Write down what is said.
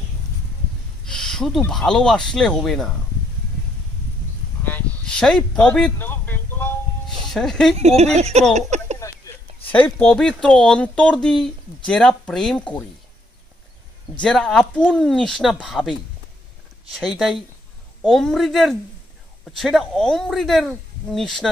শুধু ভালোবাসলে হবে না, সেই পবিত্র অন্তর দি যেরা প্রেম করে, যেরা আপন নিশনা ভাবে, সেটা অমৃতের নিশনা।